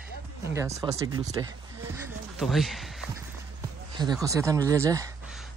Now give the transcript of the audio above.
India first igloo stay. तो भाई ये देखो सेतन विलेज है।